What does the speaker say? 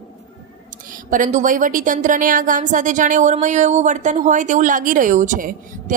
પરંતુ વહીવટી તંત્રને આ ગામ સાથે જાણે ઓરમયું એવું વર્તન હોય તેવું લાગી રહ્યું છે.